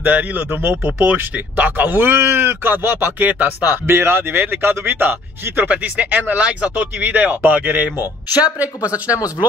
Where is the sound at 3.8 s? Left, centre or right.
Right.